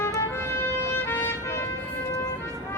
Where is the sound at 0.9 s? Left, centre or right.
Left.